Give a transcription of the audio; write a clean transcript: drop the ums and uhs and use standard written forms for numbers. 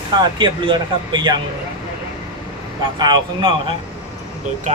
ท่าเทียบเรือนะครับ ไปยัง ปากอ่าวข้างนอกฮะ โดยการ